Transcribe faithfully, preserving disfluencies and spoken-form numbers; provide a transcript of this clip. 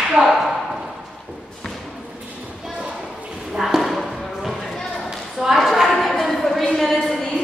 Go. Yeah. So I try to give them three minutes in each.